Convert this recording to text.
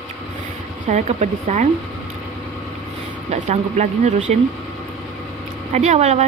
Saya kepedesan, nggak sanggup lagi nerusin. Tadi awal-awal.